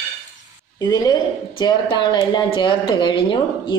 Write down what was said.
ഇതിൽ ചേർക്കാനുള്ള എല്ലാം ചേർത്ത് കഴിഞ്ഞു.